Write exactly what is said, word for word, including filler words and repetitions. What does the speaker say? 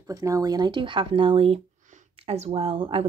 With Nellie, and I do have Nellie as well. I would.